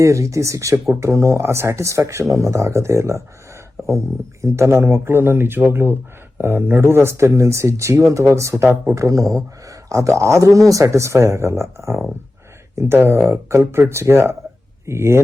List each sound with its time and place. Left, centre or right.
0.0 s speech: right